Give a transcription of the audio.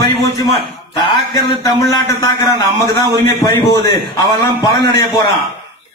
பறி போச்சுமா. தாக்குறது தமிழ்நாட்டை தாக்குறான், நமக்கு தான் உரிமை பறி போகுது. அவன் பலன் அடைய போறான்.